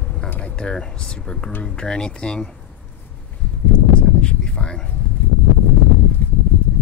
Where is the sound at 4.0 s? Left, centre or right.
Centre.